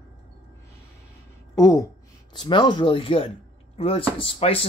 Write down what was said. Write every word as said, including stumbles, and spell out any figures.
Ooh, it smells really good. Really, it spices.